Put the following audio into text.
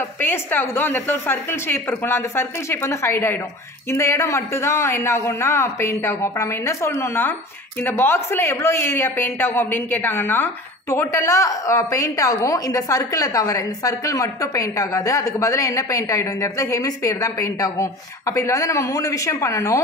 Paste ஆகுதோ அந்த இடத்துல ஒரு சர்க்கிள் ஷேப் இருக்கும்ல, அந்த சர்க்கிள் ஷேப் வந்து ஹைட் ஆகிடும். இந்த இடம் மட்டும் தான் என்ன ஆகும்னா பெயிண்ட் ஆகும். அப்போ நம்ம என்ன சொல்லணும்னா, இந்த பாக்ஸில் எவ்வளோ ஏரியா பெயிண்ட் ஆகும் அப்படின்னு கேட்டாங்கன்னா டோட்டலாக பெயிண்ட் ஆகும் இந்த சர்க்கிளை தவிர. இந்த சர்க்கிள் மட்டும் பெயிண்ட் ஆகாது. அதுக்கு பதிலாக என்ன பெயிண்ட் ஆகிடும், இந்த இடத்துல ஹெமிஸ்பியர் தான் பெயிண்ட் ஆகும். அப்போ இதில் வந்து நம்ம மூணு விஷயம் பண்ணணும்.